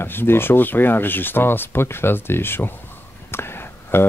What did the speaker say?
Des choses préenregistrées. Je pense pas qu'il fasse des shows.